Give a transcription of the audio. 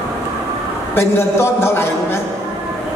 เป็นเงินต้นเท่าไหร่รู้ไหม?